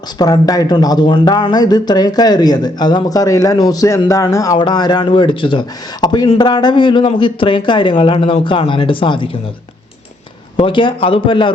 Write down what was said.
സ്പ്രെഡായിട്ടുണ്ട്. അതുകൊണ്ടാണ് ഇത് ഇത്രയും കയറിയത്. അത് നമുക്കറിയില്ല ന്യൂസ് എന്താണ്, അവിടെ ആരാണ് മേടിച്ചത്. അപ്പോൾ ഇൻട്രാഡേ വ്യൂവിൽ നമുക്ക് ഇത്രയും കാര്യങ്ങളാണ് നമുക്ക് കാണാനായിട്ട് സാധിക്കുന്നത്. ഓക്കെ, അതിപ്പോൾ എല്ലാവർക്കും.